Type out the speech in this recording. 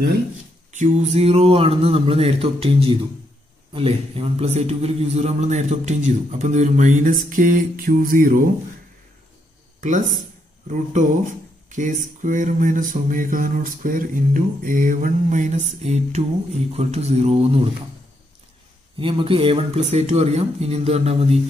Q0 ആണെന്ന് നമ്മൾ നേരത്തെ ഒപ്റ്റെയിൻ ചെയ്തു, അല്ലേ? A1 plus A2 Q0 നമ്മൾ നേരത്തെ ഒപ്റ്റെയിൻ ചെയ്തു. അപ്പോൾ എന്ത് വരും? Minus k Q0 plus root of k square minus omega naught square into A1 minus A2 equal to 0 എന്ന് കൊടുക്കാം. ഇനി നമുക്ക് A1 plus A2 അറിയാം. ഇനി എന്ത് കണ്ടാൽ മതി?